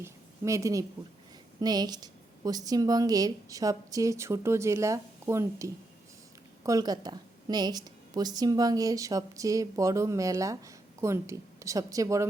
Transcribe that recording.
Medinipur. Next, পশ্চিমবঙ্গের সবচেয়ে ছোট জেলা কোনটি? কলকাতা। নেক্সট, পশ্চিমবঙ্গের সবচেয়ে বড় মেলা কোনটি? তো সবচেয়ে বড়